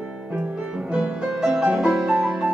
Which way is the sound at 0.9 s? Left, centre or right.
Centre.